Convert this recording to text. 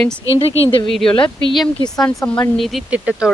friends, இன்றைக்கு இந்த வீடியோவில் PM Kisan Samman நிதி திட்டத்தோட